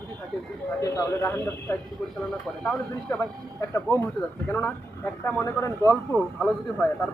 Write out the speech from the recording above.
যদি থাকে তাহলে রায়হান রাফি সাহেব যদি পরিচালনা করে, তাহলে জিনিসটা ভাই একটা বোম হতে যাচ্ছে। কেননা একটা মনে করেন গল্প ভালো যদি হয়, তার।